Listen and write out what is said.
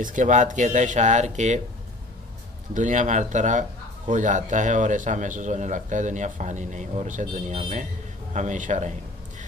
इसके बाद कहता है शायर के दुनिया में हर तरह खो जाता है और ऐसा महसूस होने लगता है दुनिया फ़ानी नहीं और उसे दुनिया में हमेशा रहे।